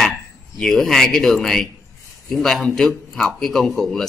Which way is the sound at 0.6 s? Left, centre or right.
Centre.